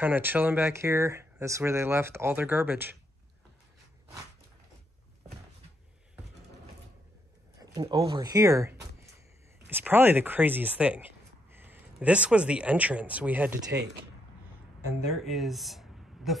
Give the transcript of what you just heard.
Kind of chilling back here. This is where they left all their garbage. And over here is probably the craziest thing. This was the entrance we had to take. And there is the